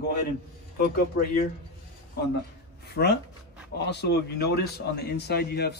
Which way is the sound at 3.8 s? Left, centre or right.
Left.